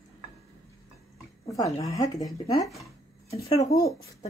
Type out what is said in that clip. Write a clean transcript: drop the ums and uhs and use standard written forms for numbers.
Voilà هكذا البنات نفرغوا في.